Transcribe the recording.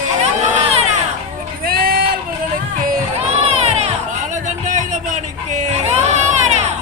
வெற்றிவேல் முருகனுக்கு, பாலதண்டாயுதபாணிக்கு.